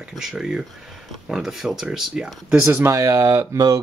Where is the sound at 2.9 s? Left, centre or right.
Right.